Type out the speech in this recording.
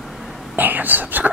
And subscribe.